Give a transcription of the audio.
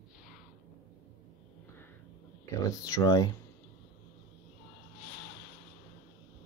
Okay, let's try.